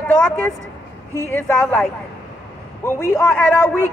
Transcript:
Darkest, he is our light. When we are at our weakest,